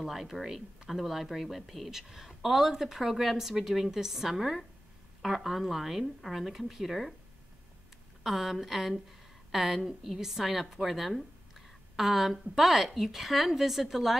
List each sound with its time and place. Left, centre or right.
0.0 s speech: centre
8.2 s a woman's voice: centre